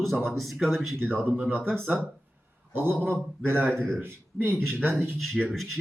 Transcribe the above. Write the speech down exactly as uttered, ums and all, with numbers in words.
Zaman istikrarlı bir şekilde adımlarını atarsa Allah ona velayeti verir. Bin kişiden iki kişiye, üç kişiye.